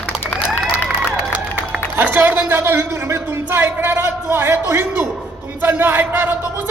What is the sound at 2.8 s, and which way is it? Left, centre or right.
A man's voice, right.